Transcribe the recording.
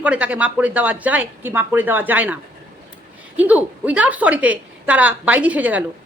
করে তাকে মাফ করে দেওয়া যায় কি মাফ করে দেওয়া যায় না। কিন্তু উইদাউট সরিতে তারা বাইজি সেজে গেল।